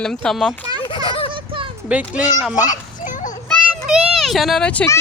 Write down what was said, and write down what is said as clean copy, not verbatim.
Tamam. Bekleyin ama. Ben büyük. Kenara çekil.